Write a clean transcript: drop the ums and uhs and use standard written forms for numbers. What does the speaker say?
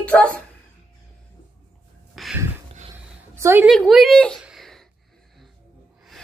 Soy Linguini.